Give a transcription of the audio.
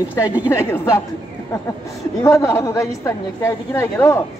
期待できないけどさ。今のアフガニスタンには期待できないけど。